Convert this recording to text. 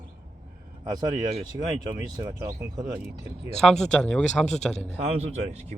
아사리 이야기 시간이 좀 있어가 조금 크다 이 텔기야. 3수짜리, 여기 3수짜리네. 3수짜리.